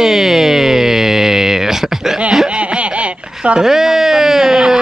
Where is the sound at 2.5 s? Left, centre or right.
Right.